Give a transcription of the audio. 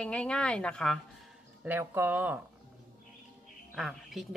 ง่าย ๆนะคะ แล้วก็ พริก